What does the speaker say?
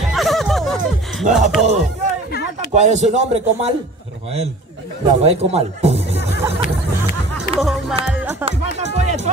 No es apodo. ¿Cuál es su nombre, Comal? Rafael. Rafael Comal. Comal.